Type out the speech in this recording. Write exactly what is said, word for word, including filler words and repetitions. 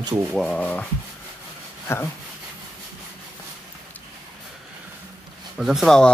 Chủ của hãng. Và em sẽ vào.